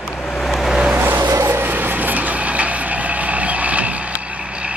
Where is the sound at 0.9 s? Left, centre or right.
Right.